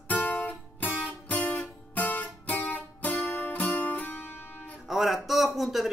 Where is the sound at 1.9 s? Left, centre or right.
Left.